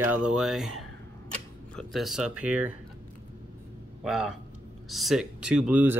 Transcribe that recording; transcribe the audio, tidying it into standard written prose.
Out of the way. Put this up here. Wow. Sick. Two blues.